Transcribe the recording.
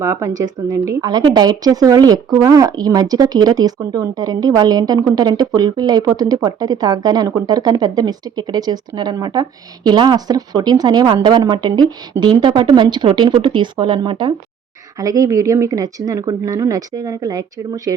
బాగా పనిచేస్తుందండి. అలాగే డైట్ చేసే వాళ్ళు ఎక్కువ ఈ మజ్జిగ కీర తీసుకుంటూ ఉంటారండి. వాళ్ళు ఏంటనుకుంటారంటే ఫుల్ఫిల్ అయిపోతుంది పొట్టది తాగగానే అనుకుంటారు. కానీ పెద్ద మిస్టేక్ ఇక్కడే చేస్తున్నారనమాట. ఇలా అసలు ప్రోటీన్స్ అనేవి అందవన్నమాట అండి. దీంతో పాటు మంచి ప్రోటీన్ ఫుడ్ తీసుకోవాలన్నమాట. అలాగే ఈ వీడియో మీకు నచ్చింది అనుకుంటున్నాను. నచ్చితే కనుక లైక్ చేయడము, షేర్.